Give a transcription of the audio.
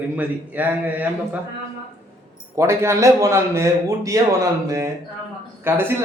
நிம்மதி. ஏங்க, ஏன் பாப்பா? கொடைக்கானலே போனாலுமே, ஊட்டியே போனாலுமே, கடைசியில்.